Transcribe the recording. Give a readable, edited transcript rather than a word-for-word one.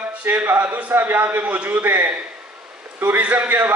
शेर बहादुर साहब यहाँ पे मौजूद हैं। टूरिज्म के।